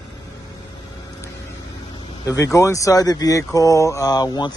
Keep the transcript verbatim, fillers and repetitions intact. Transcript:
If we go inside the vehicle, uh, one